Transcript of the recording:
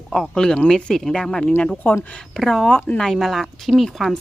ออกเหลืองเม็ดสีแดงๆแบบนี้นะทุกคน เพราะในมะระที่มีความ